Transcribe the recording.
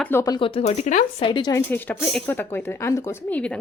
లోపలికి వస్తుంది కాబట్టి ఇక్కడ సైడ్ జాయింట్స్ వేసేటప్పుడు ఎక్కువ తక్కువ అవుతుంది. అందుకోసం ఈ విధంగా.